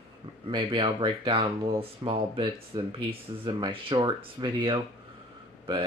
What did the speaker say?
Maybe I'll break down little small bits and pieces in my shorts video. But